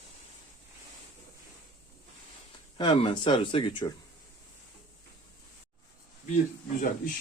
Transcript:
Hemen servise geçiyorum. Bir güzel iş.